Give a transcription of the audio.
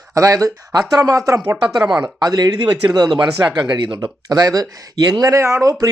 അതായത് അത്രമാത്രം പൊട്ടത്തരമാണ് അതിൽ എഴുതി വച്ചിരുന്നതെന്ന് മനസ്സിലാക്കാൻ കഴിയുന്നുണ്ട്. അതായത് എങ്ങനെയാണോ പ്രീ